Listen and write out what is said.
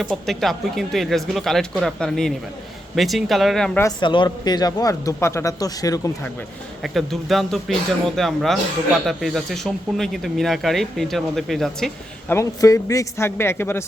প্রত্যেকটা আপুই কিন্তু এই ড্রেসগুলো কালেক্ট করে আপনারা নিয়ে নেবেন। ম্যাচিং কালারের আমরা সালোয়ার পেয়ে যাব, আর দোপাট্টাটা তো সেরকম থাকবে। একটা দুর্দান্ত প্রিন্টের মধ্যে আমরা দোপাট্টা পেয়ে যাচ্ছি, সম্পূর্ণই কিন্তু মিনাকারি প্রিন্টের মধ্যে পেয়ে যাচ্ছি এবং ফেব্রিক্স থাকবে একেবারে।